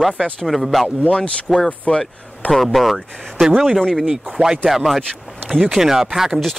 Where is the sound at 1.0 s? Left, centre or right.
Left.